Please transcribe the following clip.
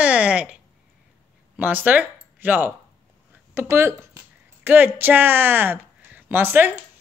Monster, zaum. Pw pw. Good job. Monster.